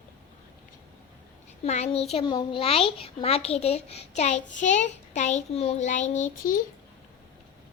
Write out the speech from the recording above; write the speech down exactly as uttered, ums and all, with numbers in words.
মা নিয়েছে মোগলাই, মা খেতে চাইছে তাই মোগলাই নিয়েছি।